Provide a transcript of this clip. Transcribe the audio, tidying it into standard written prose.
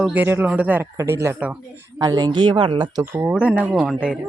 സൗകര്യമുള്ളതുകൊണ്ട് തിരക്കടില്ല കേട്ടോ. അല്ലെങ്കിൽ ഈ വള്ളത്തിൽ കൂടെ തന്നെ പോകേണ്ടി വരും.